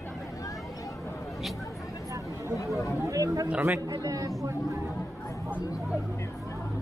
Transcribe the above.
Tara, me.